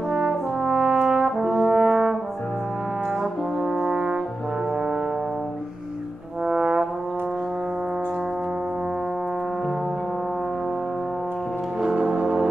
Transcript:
(no speech)